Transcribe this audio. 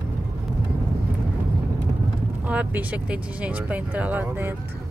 Olha a bicha que tem de gente pra entrar lá dentro.